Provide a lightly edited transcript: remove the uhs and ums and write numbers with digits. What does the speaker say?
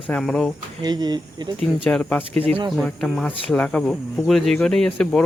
আমরাও 3-4-5 কেজির কোনো একটা মাছ লাগাবো। পুকুরে যে কটাই আছে বড়।